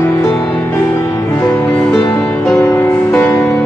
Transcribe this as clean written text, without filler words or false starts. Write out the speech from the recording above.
(no speech)